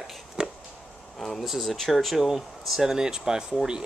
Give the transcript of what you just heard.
This is a Churchill 7-inch by 40.